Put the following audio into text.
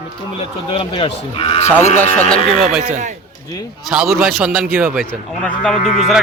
আমি কুমিল্লা 14 গ্রাম থেকে আসছি। সাবুর ভাই সন্ধান কিভাবে পাইছেন? জি। সাবুর ভাই সন্ধান কিভাবে পাইছেন? ওনার সাথে আমার 2 বছর।